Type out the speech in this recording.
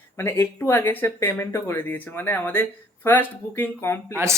মানে একটু আগে সে পেমেন্টও করে দিয়েছে, মানে আমাদের first booking complete. আর।